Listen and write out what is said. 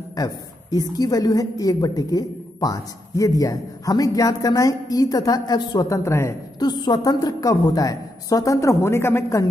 F, इसकी value है 1/5, ये दिया है। हमें ज्ञात करना है ई तथा एफ स्वतंत्र है, तो स्वतंत्र कब होता है? स्वतंत्र होने का मैं